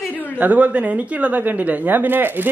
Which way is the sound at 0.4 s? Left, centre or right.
Right.